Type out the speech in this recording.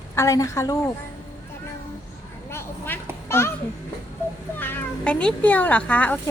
อะไรนะคะลูก จะนอนหาแม่อีกนะ โอเค ไปนิดเดียวเหรอคะ โอเค